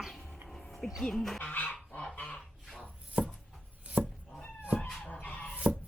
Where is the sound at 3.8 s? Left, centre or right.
Right.